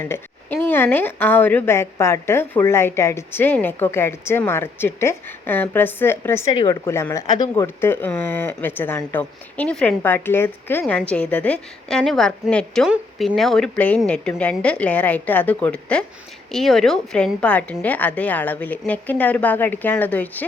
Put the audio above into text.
ഇനി ഞാൻ ആ ഒരു ബാക്ക് പാർട്ട് ഫുള്ളായിട്ട് അടിച്ച് നെക്കൊക്കെ അടിച്ച് മറിച്ചിട്ട് പ്രസ്സടി കൊടുക്കില്ല നമ്മൾ, അതും കൊടുത്ത് വെച്ചതാണ് കേട്ടോ. ഇനി ഫ്രണ്ട് പാർട്ടിലേക്ക് ഞാൻ ചെയ്തത്, ഞാൻ വർക്ക് നെറ്റും പിന്നെ ഒരു പ്ലെയിൻ നെറ്റും രണ്ട് ലെയറായിട്ട് അത് കൊടുത്ത് ഈ ഒരു ഫ്രണ്ട് പാർട്ടിന്റെ അതേ അളവിൽ നെക്കിന്റെ ആ ഒരു ഭാഗം അടിക്കാനുള്ളത് ഒഴിച്ച്.